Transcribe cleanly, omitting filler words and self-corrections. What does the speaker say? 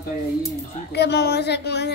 Que vamos a comer.